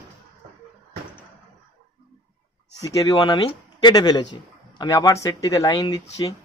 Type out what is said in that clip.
CKB1 আমি কেটে ফেলেছি। আমি আবার সেটটিতে লাইন দিচ্ছি।